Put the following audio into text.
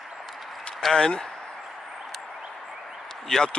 And you have to